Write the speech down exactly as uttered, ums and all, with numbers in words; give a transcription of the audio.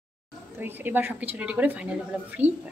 তো এবার সব কিছু রেডি করে ফাইনালি হলাম ফ্রি।